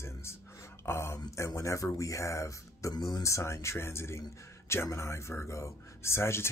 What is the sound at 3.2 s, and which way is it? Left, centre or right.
Speech, left.